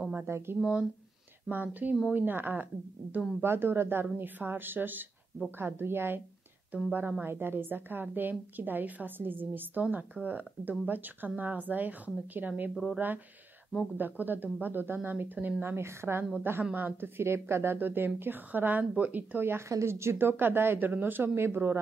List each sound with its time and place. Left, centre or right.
0.1 s a woman's voice: right